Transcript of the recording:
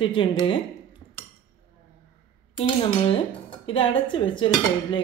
ഇട്ടിട്ടുണ്ട്. ഇനി നമ്മൾ ഇത് അടച്ച് വെച്ചൊരു സൈഡിലേക്ക്.